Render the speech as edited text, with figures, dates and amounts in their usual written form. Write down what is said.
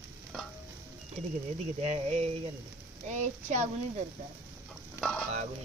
এদিকে দে, এদিকে দে, এইখানে দে। এই ইচ্ছা আগুনই দরকার। আগুন।